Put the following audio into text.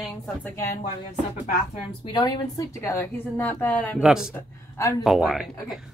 That's again why we have separate bathrooms. We don't even sleep together. He's in that bed. I'm in this bed. I'm just a lie. Okay.